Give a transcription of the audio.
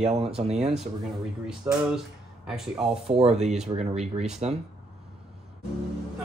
The elements on the end, so we're gonna re-grease those. Actually, all four of these, we're gonna re-grease them.